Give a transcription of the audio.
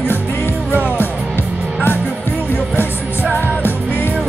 You're nearer. I can feel your face inside the mirror.